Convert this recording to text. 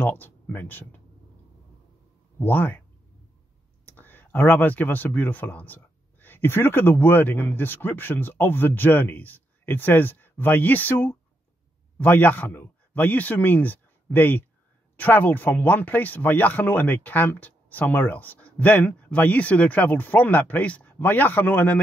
Not mentioned. Why? Our rabbis give us a beautiful answer. If you look at the wording and the descriptions of the journeys, it says, Vayisu Vayachanu. Vayisu means they traveled from one place, Vayachanu, and they camped somewhere else. Then, Vayisu, they traveled from that place, Vayachanu, and then